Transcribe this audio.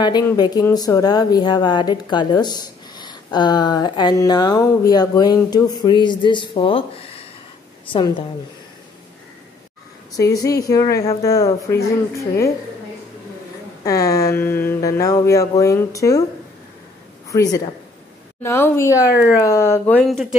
Adding baking soda, we have added colors, and now we are going to freeze this for some time. So you see here I have the freezing tray, and now we are going to freeze it up. Now we are going to